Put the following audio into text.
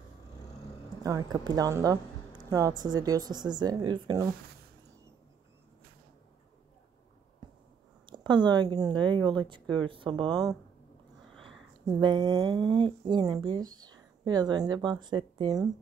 Arka planda rahatsız ediyorsa sizi üzgünüm. Pazar günü de yola çıkıyoruz sabah. Ve yine biraz önce bahsettiğim.